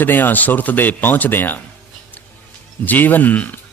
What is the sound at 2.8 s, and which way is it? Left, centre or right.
Speech, left.